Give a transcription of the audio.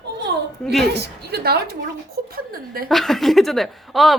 어머, 이게 이거 나올 줄 모르고 코 팠는데. 괜찮아요. 아.